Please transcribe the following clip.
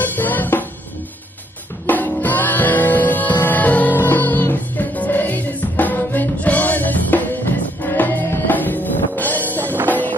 The It's contagious, come and join us in His praise. Bless and may.